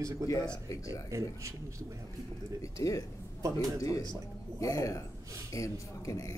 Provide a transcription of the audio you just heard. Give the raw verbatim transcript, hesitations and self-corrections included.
Yeah, Music with us. exactly. And it changed the way how people did it. It did. Fundamentally, It did. It's like, whoa. Yeah. And fucking.